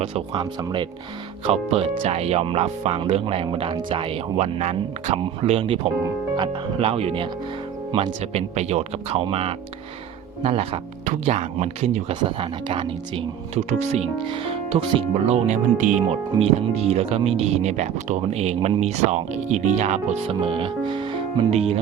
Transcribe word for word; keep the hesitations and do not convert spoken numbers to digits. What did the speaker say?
ประสบความสำเร็จ เขาเปิดใจยอมรับฟังเรื่องแรงบันดาลใจ วันนั้นคำเรื่องที่ผม เล่าอยู่เนี่ย มันจะเป็นประโยชน์กับเขามาก นั่นแหละครับ ทุกอย่างมันขึ้นอยู่กับสถานการณ์จริงๆ ทุกๆสิ่ง ทุกสิ่งบนโลกนี้มันดีหมด มีทั้งดีแล้วก็ไม่ดีในแบบตัวมันเอง มันมีสองอิริยาบถเสมอ มันดีแล้ว